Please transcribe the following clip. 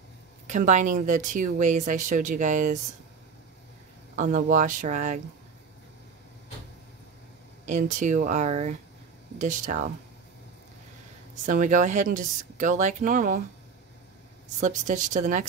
Combining the two ways I showed you guys on the wash rag into our dish towel. So we go ahead and just go like normal. Slip stitch to the next.